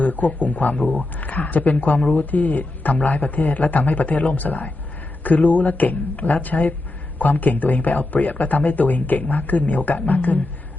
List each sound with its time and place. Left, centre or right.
0.0 s a man's voice: left